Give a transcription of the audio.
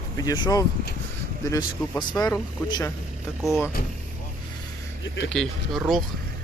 Підійшов, дивлюсь, купа сверл, куча такого, такий рог.